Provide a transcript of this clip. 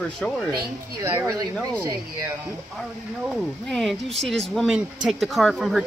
For sure. Thank you. I really appreciate you. You already know. Man, do you see this woman take the card from her